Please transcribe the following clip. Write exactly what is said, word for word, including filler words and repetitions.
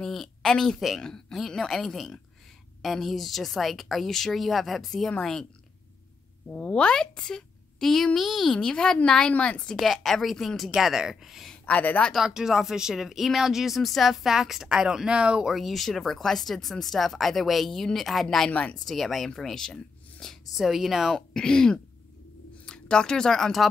Anything. I didn't know anything. And he's just like, are you sure you have Hep C? I'm like, what do you mean? You've had nine months to get everything together. Either that doctor's office should have emailed you some stuff, faxed, I don't know, or you should have requested some stuff. Either way, you kn- had nine months to get my information. So, you know, doctors aren't on top.